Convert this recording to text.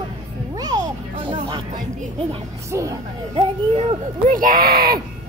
And you.